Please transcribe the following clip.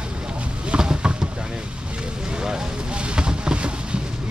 这呢袂歹。